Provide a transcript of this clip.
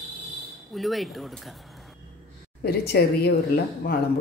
ഉലുവ ഇട്ട് കൊടുക്കുക. ഒരു ചെറിയ ഉരുള വാളംപുളി.